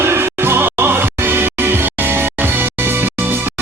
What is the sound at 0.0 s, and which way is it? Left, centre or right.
Music, right.